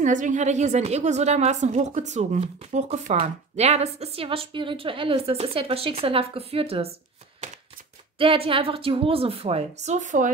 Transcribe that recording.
Deswegen hat er hier sein Ego so dermaßen hochgezogen, hochgefahren. Ja, das ist hier was Spirituelles, das ist ja etwas schicksalhaft Geführtes. Der hat hier einfach die Hose voll, so voll.